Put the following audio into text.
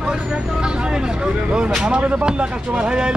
আমার কাছে বান্দা কাস্টমার।